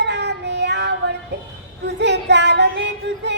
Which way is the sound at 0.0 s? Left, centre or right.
Right.